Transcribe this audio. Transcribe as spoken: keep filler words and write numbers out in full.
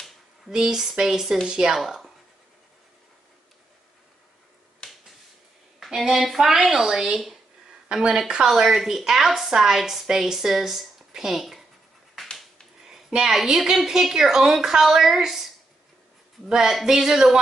these spaces yellow. And then finally, I'm gonna color the outside spaces pink. Now you can pick your own colors, but these are the ones.